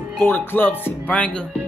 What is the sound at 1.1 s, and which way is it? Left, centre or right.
Speech, left.